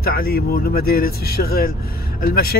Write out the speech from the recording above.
التعليم والمدارس، في الشغل، المشاكل.